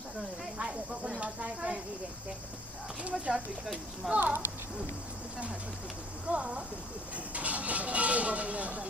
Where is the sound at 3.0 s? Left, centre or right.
Right.